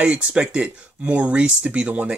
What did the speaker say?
I expected Maurice to be the one that